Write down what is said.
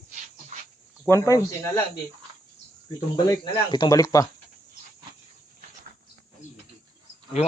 Kuwan pa yun. Na lang, di. Pitong balik. Na lang. Pitong balik pa. Yung